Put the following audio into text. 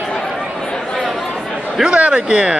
Do that again.